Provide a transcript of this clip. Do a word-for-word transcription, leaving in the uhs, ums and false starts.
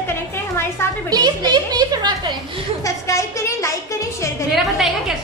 Connect है हमारे साथ। Please please please subscribe करें, सब्सक्राइब करें, लाइक करें, शेयर करें। मेरा बताइएगा कैसे।